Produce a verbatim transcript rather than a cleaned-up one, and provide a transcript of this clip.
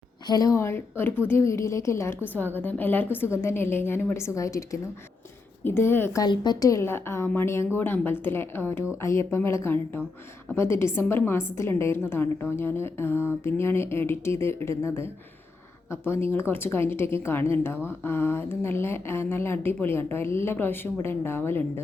Hello all, ഒരു പുതിയ വീഡിയോയിലേക്ക് എല്ലാവർക്കും സ്വാഗതം. എല്ലാവർക്കും സുഖം തന്നെയല്ലേ? ഞാനിവിടെ സുഖമായിട്ടിരിക്കുന്നു. ഇത് കൽപ്പറ്റയുള്ള മണിയങ്കോട് അമ്പലത്തിലെ ഒരു അയ്യപ്പൻ വിളക്കാണ് കേട്ടോ. അപ്പോൾ ഇത് ഡിസംബർ മാസത്തിലുണ്ടായിരുന്നതാണ് കേട്ടോ. ഞാൻ പിന്നെയാണ് എഡിറ്റ് ചെയ്ത് ഇടുന്നത്. അപ്പോൾ നിങ്ങൾ കുറച്ച് കഴിഞ്ഞിട്ടേക്ക് കാണുന്നുണ്ടാവുക. ഇത് നല്ല നല്ല അടിപൊളിയാണ് കേട്ടോ. എല്ലാ പ്രാവശ്യവും ഇവിടെ ഉണ്ടാവലുണ്ട്.